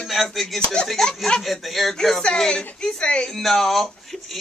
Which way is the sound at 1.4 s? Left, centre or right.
Centre.